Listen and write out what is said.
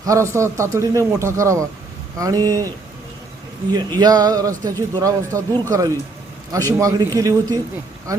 हा रस्ता तातडीने मोठा करावा आणि या रस्त्याची दुरावस्था दूर करावी अशी मागणी केली होती. आणि.